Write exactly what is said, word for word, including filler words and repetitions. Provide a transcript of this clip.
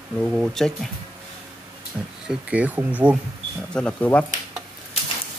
Logo check này. Đấy, thiết kế khung vuông rất là cơ bắp.